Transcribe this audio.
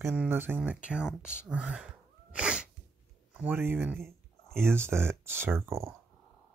the thing that counts. What even is that circle?